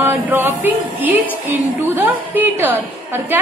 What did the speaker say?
Dropping each into the pitcher. और क्या?